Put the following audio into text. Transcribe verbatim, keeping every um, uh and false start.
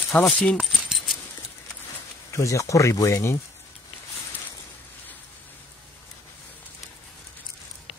هەڵەسین تۆزێ قوڕی بۆیەنین.